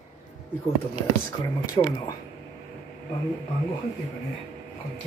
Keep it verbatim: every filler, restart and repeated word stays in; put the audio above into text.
行こうと思います。これも今日の晩、晩ご飯っていうかね、この。